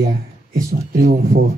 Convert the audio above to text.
Esos triunfos.